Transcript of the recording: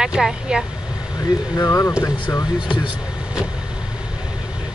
That guy, yeah. No, I don't think so. He's just.